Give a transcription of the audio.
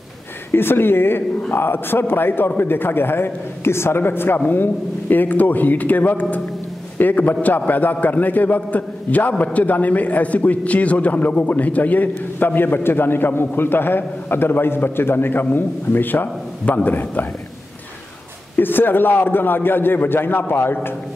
इसलिए अक्सर प्राय तौर पे देखा गया है कि सर्विक्स का मुंह एक तो हीट के वक्त, एक बच्चा पैदा करने के वक्त, या बच्चेदानी में ऐसी कोई चीज़ हो जो हम लोगों को नहीं चाहिए, तब ये बच्चेदानी का मुंह खुलता है, अदरवाइज बच्चेदानी का मुंह हमेशा बंद रहता है। इससे अगला ऑर्गन आ गया ये वजाइना पार्ट।